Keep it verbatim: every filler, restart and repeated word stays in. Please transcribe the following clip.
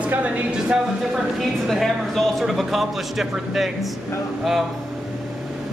It's kind of neat just how the different peens of the hammers all sort of accomplish different things. Um,